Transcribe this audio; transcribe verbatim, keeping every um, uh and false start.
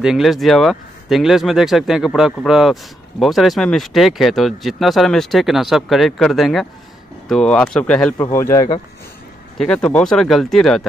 English दिया हुआ, तो इंग्लिश में देख सकते हैं कि पूरा पूरा बहुत सारा इसमें मिस्टेक है, तो जितना सारा मिस्टेक है ना सब करेक्ट कर देंगे तो आप सबका हेल्प हो जाएगा, ठीक है। तो बहुत सारा गलती रहता है।